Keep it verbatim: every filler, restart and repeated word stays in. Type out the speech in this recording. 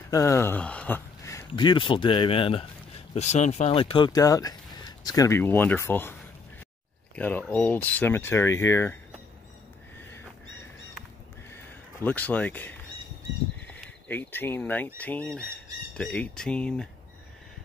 Oh, beautiful day, man. The sun finally poked out. It's gonna be wonderful. Got an old cemetery here. Looks like eighteen nineteen to eighteen.